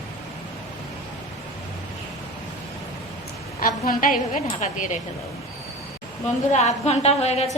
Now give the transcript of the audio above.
আধ ঘন্টা এইভাবে ঢাকা দিয়ে রেখে দেবো। বন্ধুরা, আধ ঘন্টা হয়ে গেছে।